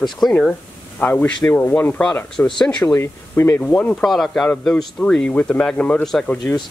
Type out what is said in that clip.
Cleaner. I wish they were one product. So essentially, we made one product out of those three with the Magnum Motorcycle Juice.